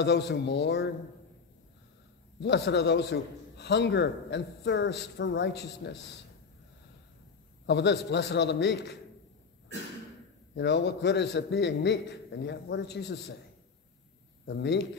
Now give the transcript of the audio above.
Those who mourn. Blessed are those who hunger and thirst for righteousness. How about this? Blessed are the meek. You know, what good is it being meek? And yet, what did Jesus say? The meek